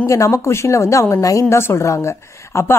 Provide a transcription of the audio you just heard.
இங்கே நமக்கு கொஷினில் வந்து அவங்க 9 தான் சொல்கிறாங்க. அப்போ.